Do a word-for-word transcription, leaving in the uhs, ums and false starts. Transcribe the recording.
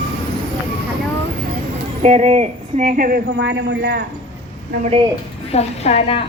ഏറെ സ്നേഹബഹുമാനമുള്ള നമ്മുടെ സംസ്ഥാന.